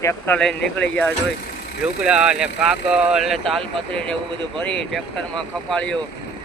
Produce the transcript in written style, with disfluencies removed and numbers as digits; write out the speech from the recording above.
Tractor લઈને નીકળી ગયા જોઈ, લુગડા ને કાગળ ને તાલપત્રી ને એવું બધું ભરી ટ્રેક્ટરમાં ખપાળ્યું.